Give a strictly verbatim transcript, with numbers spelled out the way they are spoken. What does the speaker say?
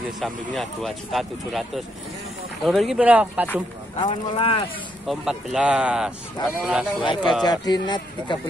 Ini sampingnya dua juta tujuh ratus. Loro iki piro, Pak Jum? Kawan welas. Oh, empat belas. empat belas dua ekor. Harga jadi net tiga belas.